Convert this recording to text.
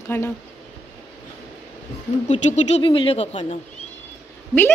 खाना कुचू कुचू भी मिलेगा, खाना मिले।